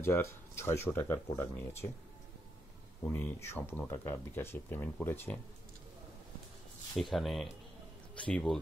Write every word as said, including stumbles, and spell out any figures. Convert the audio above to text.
হাজার ছয়শো টাকার প্রোডাক্ট নিয়েছে। উনি সম্পূর্ণ টাকা বিকাশে পেমেন্ট করেছে। এখানে ফ্রি বল।